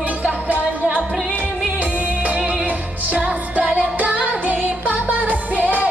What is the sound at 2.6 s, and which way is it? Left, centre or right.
Music, right.